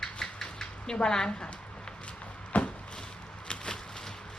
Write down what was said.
New Balance ค่ะ